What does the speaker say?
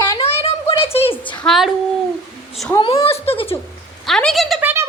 কেন এরম করেছিস? ঝাড়ু সমস্ত কিছু আমি কিন্তু পেটাবো।